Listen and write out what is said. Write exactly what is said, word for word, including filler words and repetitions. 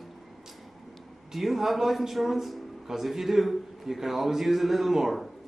Do you have life insurance? Because if you do, you can always use a little more.